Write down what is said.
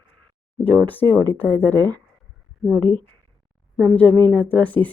ಜೋಡಿಸಿ ಹೊಡಿತಾ ಇದ್ದಾರೆ ನೋಡಿ. ನಮ್ಮ ಜಮೀನು ಹತ್ರ CC.